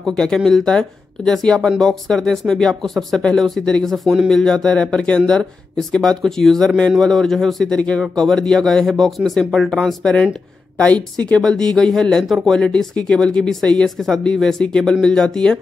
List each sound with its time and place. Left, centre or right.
0.0 s a woman's voice: centre